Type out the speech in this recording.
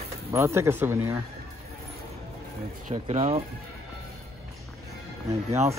But I'll take a souvenir. Let's check it out. Anything else?